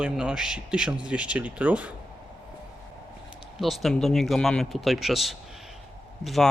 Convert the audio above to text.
Pojemności 1200 litrów. Dostęp do niego mamy tutaj przez dwa